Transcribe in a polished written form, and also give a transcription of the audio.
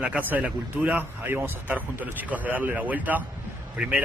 La Casa de la Cultura, ahí vamos a estar junto a los chicos de Darle la Vuelta. Primera.